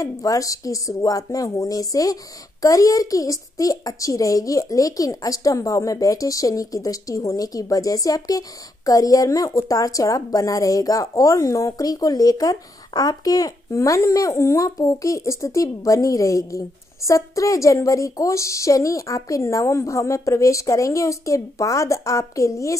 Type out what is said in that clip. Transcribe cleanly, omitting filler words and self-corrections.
वर्ष की शुरुआत में होने से करियर की स्थिति अच्छी रहेगी, लेकिन अष्टम भाव में बैठे शनि की दृष्टि होने की वजह से आपके करियर में उतार चढ़ाव बना रहेगा और नौकरी को लेकर आपके मन में ऊहापोह की स्थिति बनी रहेगी। 17 जनवरी को शनि आपके नवम भाव में प्रवेश करेंगे। उसके बाद आपके लिए